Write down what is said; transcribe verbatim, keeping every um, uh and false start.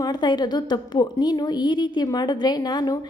ಮಾಡ್ತಾ ಇರೋದು ತಪ್ಪು. ನೀನು ಈ ರೀತಿ ಮಾಡಿದ್ರೆ ನಾನು.